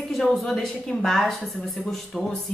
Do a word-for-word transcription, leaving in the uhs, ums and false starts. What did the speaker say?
Você que já usou, deixa aqui embaixo se você gostou, se